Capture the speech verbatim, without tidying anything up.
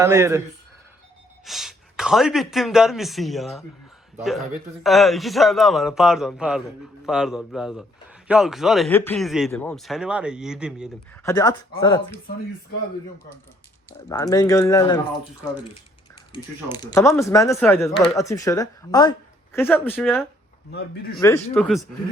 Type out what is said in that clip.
Tane yeri. Şş, kaybettim der misin ya? Daha kaybetmedik. Evet, iki tane daha var. Pardon, pardon. Pardon, pardon. Ya var ya hepinizi yedim oğlum. Seni var ya yedim yedim. Hadi at. Serhat. Aa, dur sana yüz K veriyorum kanka. Ben ben gönüllerle. Bana altı yüz K veriyorsun. üç üç altı. Tamam mısın? Ben de sıraydı. Bak atayım şöyle. Ay kaç atmışım ya? Bunlar bir üç. beş, dokuz.